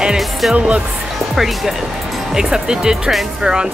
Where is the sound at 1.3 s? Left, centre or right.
Centre.